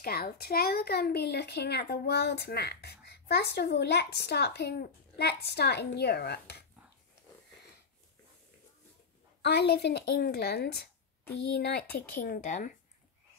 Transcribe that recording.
Girl. Today we're going to be looking at the world map. First of all, let's start in Europe. I live in England, the United Kingdom.